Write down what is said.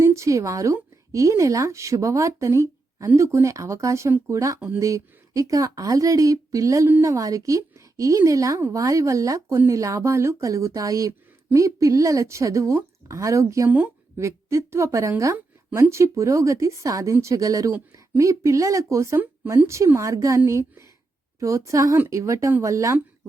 వారు ఈ నెల శుభవార్తని అందుకునే అవకాశం కూడా ఉంది. ఇక ఆల్రెడీ పిల్లలున్న వారికి ఈ నెల వారి వల్ల కొన్ని లాభాలు కలుగుతాయి. మీ పిల్లల చదువు, ఆరోగ్యము, వ్యక్తిత్వ పరంగా మంచి పురోగతి సాధించగలరు. మీ పిల్లల కోసం మంచి మార్గాన్ని ప్రోత్సాహం ఇవ్వటం వల్ల.